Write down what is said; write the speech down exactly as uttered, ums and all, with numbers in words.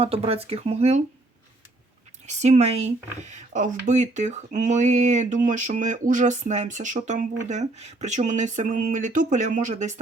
Братських могил, сімей, а, вбитих. Ми думаю, що ми ужаснемося, що там буде. Причому не в самому Мелітополі, а може, десь.